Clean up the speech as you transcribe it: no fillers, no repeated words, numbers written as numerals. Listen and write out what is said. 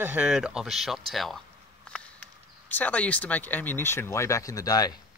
Heard of a shot tower? It's how they used to make ammunition way back in the day.